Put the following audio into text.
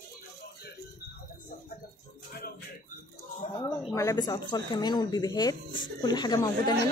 اهو، وملابس أطفال كمان والبيبيهات، كل حاجة موجودة هنا.